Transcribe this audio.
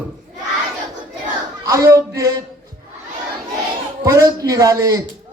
अयोध्येत परत निघाले.